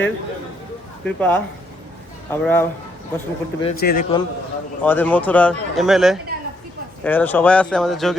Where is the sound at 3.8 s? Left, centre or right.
Left.